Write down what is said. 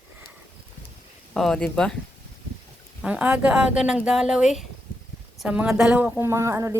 Oh, di ba? Ang aga-aga ng dalaw eh. Sa mga dalawa kong mga ano.